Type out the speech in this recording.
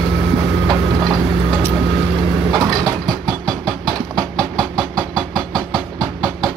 (no speech)